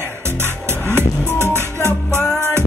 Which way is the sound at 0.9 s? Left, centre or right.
Right.